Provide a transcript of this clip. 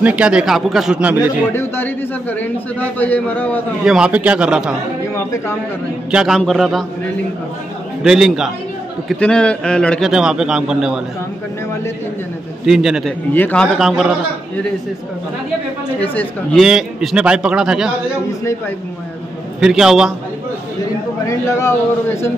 आपने क्या देखा, आपको क्या सूचना मिली थी? बॉडी उतारी थी सर, करंट से था तो ये मरा हुआ था। ये वहाँ पे क्या कर रहा था? ये वहाँ पे काम कर रहे हैं। क्या काम कर रहा था? रेलिंग का। रेलिंग का। तो कितने लड़के थे वहाँ पे काम करने वाले? काम करने वाले 3 जने थे। 3 जने थे। ये कहाँ पे काम कर रहा था? ये एसएस का काम। एसएस का। ये इसने पाइप पकड़ा था क्या? इसने ही पाइप घुमाया था। फिर क्या हुआ? फिर इनको करंट लगा और वैसे।